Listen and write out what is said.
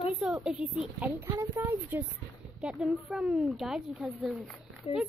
Okay, so if you see any kind of guides, just get them from guides because they're